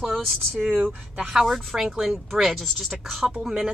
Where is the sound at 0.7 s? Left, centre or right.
Right.